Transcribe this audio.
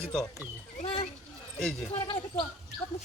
তো এই যে।